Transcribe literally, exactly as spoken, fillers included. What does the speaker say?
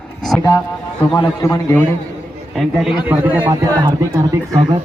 सीता सोमा लक्ष्मण घेवडे यांच्या ठिकाणी स्पर्धेच्या माध्यमातून हार्दिक हार्दिक स्वागत.